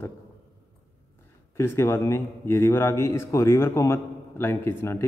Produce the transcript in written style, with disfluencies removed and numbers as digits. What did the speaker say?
तक। फिर इसके बाद में ये रिवर आ गई, इसको रिवर को मत लाइन खींचना, ठीक।